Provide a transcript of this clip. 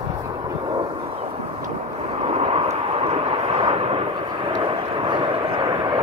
(no speech)